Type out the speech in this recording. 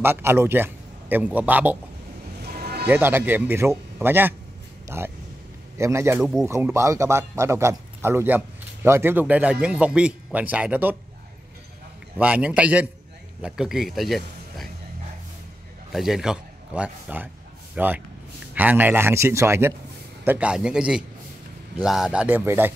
Bác alo cho em có 3 bộ giấy tờ đăng kiểm biển số các bác nhá. Đấy. Em nãy giờ lú bu không báo với các bác, bác nào cần alo cho em. Rồi tiếp tục đây là những vòng bi quản xài rất tốt. Và những tay dên là cực kỳ tay dên. Đấy. Tay dên không các bác. Đấy. Rồi hàng này là hàng xịn sòi nhất. Tất cả những cái gì là đã đem về đây.